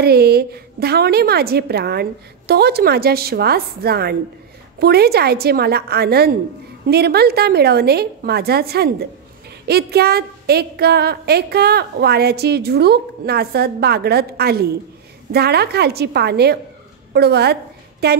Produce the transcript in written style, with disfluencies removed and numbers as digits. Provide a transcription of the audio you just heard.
अरे, धावणे माझे प्राण, तोच माझा श्वास जाण. पुढे जायचे मला आनंद, निर्मलता मिळवणे माझा छंद. इतक्यात एका वाऱ्याची झुळूक नाचत बागडत आली. झाडाखालची पाने उडवत.